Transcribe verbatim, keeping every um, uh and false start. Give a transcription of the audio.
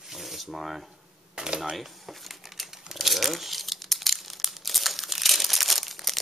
Where is my knife? There it is.